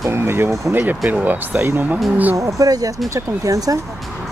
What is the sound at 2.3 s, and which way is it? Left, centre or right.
Speech, right.